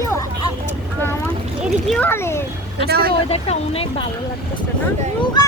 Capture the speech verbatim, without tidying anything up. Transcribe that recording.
এটা কি বলে? আজকের ওয়েদারটা অনেক ভালো লাগতেছে না?